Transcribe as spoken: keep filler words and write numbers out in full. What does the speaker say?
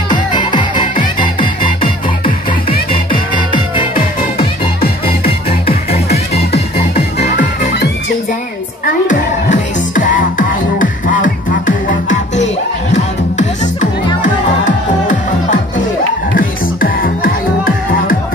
D J Dance, Idol. Miss ka ayo ang ako ang ate. Ang miss ko ako magpate. Miss ka ayo ang.